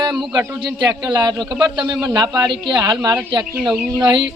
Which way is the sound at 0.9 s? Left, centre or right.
Right.